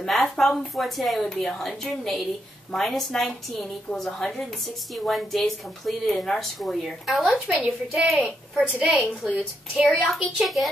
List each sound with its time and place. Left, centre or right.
0.0 s speech: centre
8.2 s a woman's voice: centre